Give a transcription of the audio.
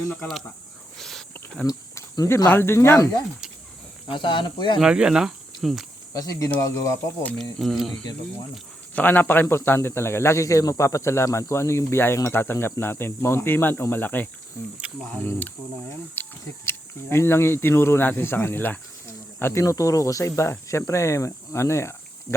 Nakalata. Hindi, mahal din yan. Mahal yan. Nasa ano po yan? Mahal yan, ha? Kasi ginawa-gawa pa po. May binigyan pa po ano. Saka napaka-importante talaga. Lagi kayo magpapasalamat kung ano yung biyayang natatanggap natin. Maunti man o malaki. Mahal yung tuna yan. Yun lang yung itinuro natin sa kanila. At tinuturo ko sa iba. Siyempre, ano eh,